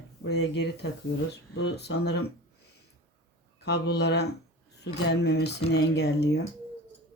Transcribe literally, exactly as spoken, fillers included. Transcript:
Buraya geri takıyoruz. Bu sanırım kablolara su gelmemesini engelliyor.